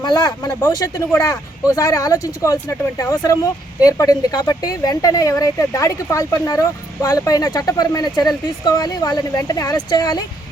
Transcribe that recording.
మళ్ళా మన భవిష్యత్తును కూడా ఒకసారి ఆలోచించుకోవాల్సినటువంటి అవసరము ఏర్పడింది. కాబట్టి వెంటనే ఎవరైతే దాడికి పాల్పడినారో వాళ్ళపైన చట్టపరమైన చర్యలు తీసుకోవాలి, వాళ్ళని వెంటనే అరెస్ట్ చేయాలి.